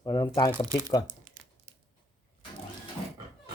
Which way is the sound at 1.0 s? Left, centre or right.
Right.